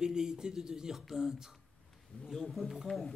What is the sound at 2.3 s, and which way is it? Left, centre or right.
Speech, centre.